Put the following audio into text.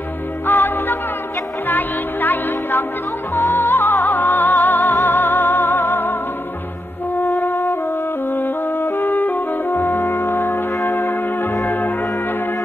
អូនសុខចិត្តក្រៃខ្សែក្រោមទ្រូងបង។